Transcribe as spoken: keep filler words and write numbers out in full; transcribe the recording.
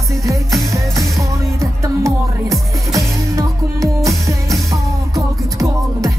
Sit Heikki Pepi olit, että morjes. En oo kun muut, ei oon kolmekymmentäkolme.